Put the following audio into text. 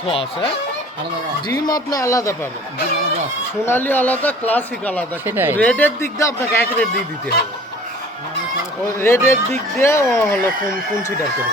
আছে। ডিম আপনি আলাদা পাবেন, সোনালি আলাদা, ক্লাসিক আলাদা, কিন্তু রেটের দিক দিয়ে আপনাকে এক রেট দিয়ে দিতে হবে। ওই রেটের দিক দিয়ে ও হলো কনসিডার করবে।